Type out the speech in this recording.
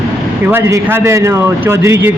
એવા જ રેખાબેન ચૌધરી જે.